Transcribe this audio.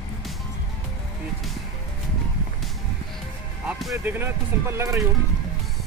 ये चीज़ आपको ये देखने में तो सिंपल लग रही होगी।